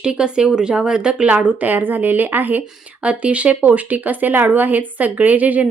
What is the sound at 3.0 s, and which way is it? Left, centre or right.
Speech, right.